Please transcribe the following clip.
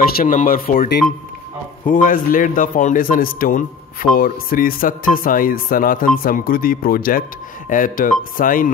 Question number 14. Who has laid the foundation stone for Sri Sathya Sai Sanatan Samskruti project at Sai